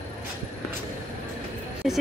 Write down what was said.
This